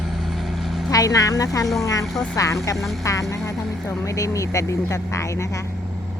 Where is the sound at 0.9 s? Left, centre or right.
Left.